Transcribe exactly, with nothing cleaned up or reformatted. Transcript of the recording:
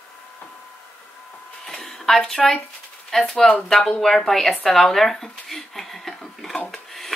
I've tried as well Double Wear by Estée Lauder. No.